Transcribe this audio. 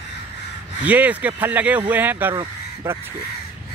ये इसके फल लगे हुए हैं गरुड़ वृक्ष के।